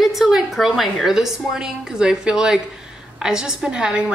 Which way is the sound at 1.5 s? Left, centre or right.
Centre.